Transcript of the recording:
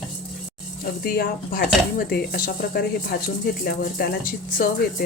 अगदी या भाजणीमध्ये अशा प्रकारे हे भाजून घेतल्यावर त्याला जी चव येते.